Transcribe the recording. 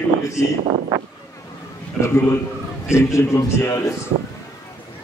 To receive approval sanction from CRS.